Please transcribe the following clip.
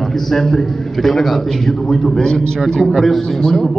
Que sempre tem nos atendido muito bem e com preços muito bons.